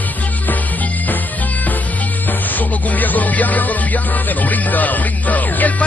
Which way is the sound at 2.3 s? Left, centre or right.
Left.